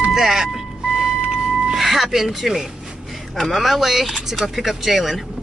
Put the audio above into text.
That happened to me. I'm on my way to go pick up Jayln.